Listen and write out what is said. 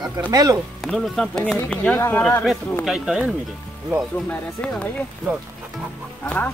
A Carmelo. No lo zampen en ese piñal por respeto, porque ahí está él, mire. Sus merecidos ahí. Ajá.